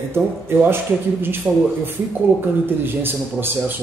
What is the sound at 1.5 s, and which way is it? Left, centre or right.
A man's voice, right.